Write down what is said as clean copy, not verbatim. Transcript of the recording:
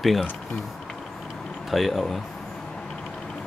Pink ah? Tie it up ah.